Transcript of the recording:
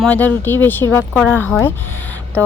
ময়দা রুটি বেশিরভাগ করা হয়। তো।